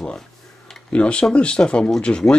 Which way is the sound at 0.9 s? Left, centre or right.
Left.